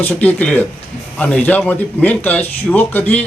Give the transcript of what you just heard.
साठी हे केलेले आहेत. आणि ह्याच्यामध्ये मेन काय, शिव कधी.